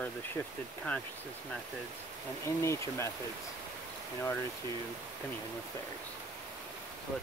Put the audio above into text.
The shifted consciousness methods and in nature methods in order to commune with fairies. So let's